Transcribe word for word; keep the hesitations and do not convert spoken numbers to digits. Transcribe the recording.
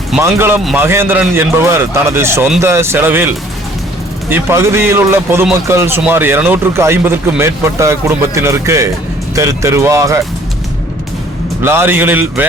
மங்களம் மகேந்திரன் என்பவர் தனது சொந்த செலவில் இப்பகுதியில் உள்ள பொதுமக்கள் சுமார் இருநூற்றுக்கு ஐம்பதுக்கும் மேற்பட்ட குடும்பத்தினருக்கு தெரு தெருவாக லாரிகளில்.